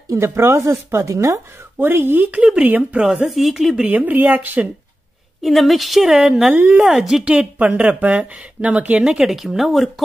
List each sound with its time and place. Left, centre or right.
0.2 s speech: right
1.8 s speech: right
2.5 s speech: right
3.3 s a woman's voice: centre
3.7 s speech: right
5.4 s a woman's voice: centre
6.5 s speech: right
6.8 s speech: centre
7.2 s speech: centre
9.0 s a woman's voice: centre